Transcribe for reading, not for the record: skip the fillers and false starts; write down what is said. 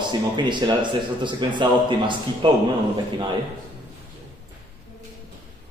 Quindi se la sottosequenza ottima skippa 1 non lo becchi mai.